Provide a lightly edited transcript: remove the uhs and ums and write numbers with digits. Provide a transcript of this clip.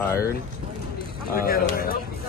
Tired.